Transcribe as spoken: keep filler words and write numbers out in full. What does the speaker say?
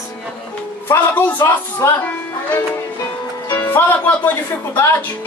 Fala com os ossos lá. Fala com a tua dificuldade.